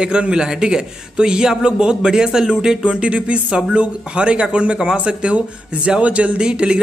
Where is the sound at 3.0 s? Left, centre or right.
Right.